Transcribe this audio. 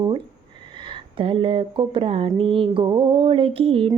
તલ કોપરાની ગોળ ઘી.